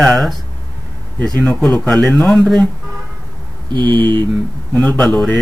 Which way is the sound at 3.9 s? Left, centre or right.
Right.